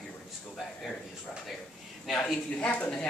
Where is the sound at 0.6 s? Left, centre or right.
Centre.